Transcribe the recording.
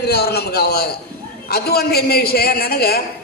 ಅವ್ರು ನಮ್ಗೆ ಅವಾಗ. ಅದು ಒಂದು ಹೆಮ್ಮೆ ವಿಷಯ ನನಗೆ.